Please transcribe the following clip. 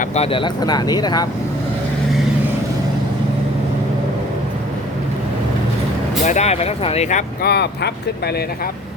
ก็จะลักษณะนี้นะครับ เมื่อได้มาลักษณะนี้ครับ ก็พับขึ้นไปเลยนะครับ